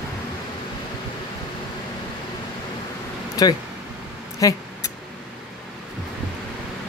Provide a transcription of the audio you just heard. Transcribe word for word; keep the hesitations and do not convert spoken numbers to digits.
Two. Hey.